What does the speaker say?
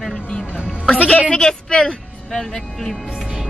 Spell dito. O sige, spell. Spell eclipse.